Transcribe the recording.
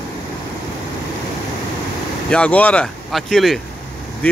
E agora, aquele